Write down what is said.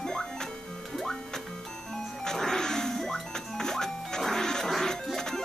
(no speech)